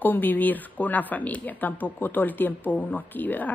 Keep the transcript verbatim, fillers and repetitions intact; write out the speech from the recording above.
Convivir con la familia. Tampoco todo el tiempo uno aquí, ¿verdad?